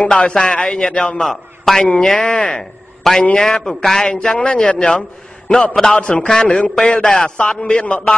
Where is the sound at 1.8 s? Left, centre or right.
Left.